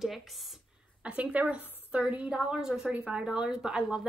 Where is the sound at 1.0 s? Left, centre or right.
Right.